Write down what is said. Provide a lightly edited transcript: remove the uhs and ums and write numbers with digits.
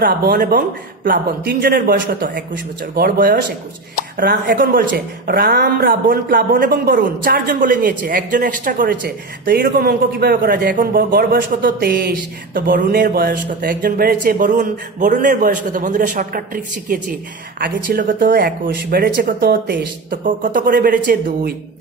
রাবণ এবং প্লাবন, তিনজনের বয়স কত? 21 বছর, গড় বয়স 21। এখন বলছে রাম, রাবণ, প্লাবন এবং বরুণ, চারজন বলে নিয়েছে, একজন এক্সট্রা করেছে। তো এইরকম অঙ্ক কিভাবে করা যায়? এখন গড় বয়স কত? 23। তো বরুণের বয়স কত? একজন বেড়েছে বরুণ, বরুণের বয়স কত? বন্ধুরা শর্টকাট ট্রিক শিখিয়েছি। আগে ছিল কত? 21, বেড়েছে কত? 23। তো কত করে বেড়েছে? 2।